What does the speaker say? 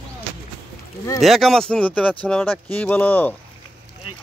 দেখা মাছ তুমি ধরতে পারছো না বেটা, কি বলো?